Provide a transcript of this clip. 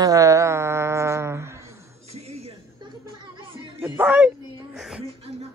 Goodbye!